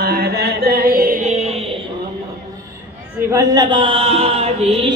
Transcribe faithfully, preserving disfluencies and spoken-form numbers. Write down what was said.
હૃદયે મમ. શ્રી વલ્લભાધીશ.